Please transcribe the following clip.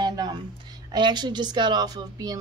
And I actually just got off of being